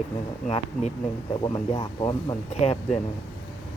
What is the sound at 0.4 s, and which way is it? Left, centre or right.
Speech, left.